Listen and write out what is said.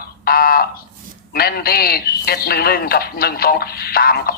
เน้นที่711กับ123ครับ